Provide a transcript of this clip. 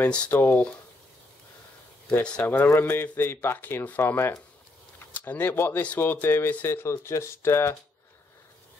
Install this. So I'm going to remove the backing from it, and what this will do is it'll just